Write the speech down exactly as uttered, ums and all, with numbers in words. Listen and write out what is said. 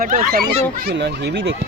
ওর সামনে কিচ্ছু না, হেভি দেখতে।